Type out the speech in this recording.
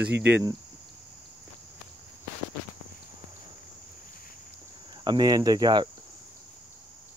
He didn't. Amanda got.